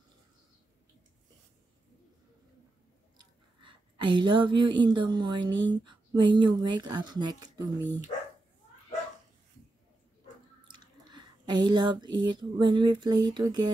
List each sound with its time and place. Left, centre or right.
3.2 s speech: centre
10.7 s speech: centre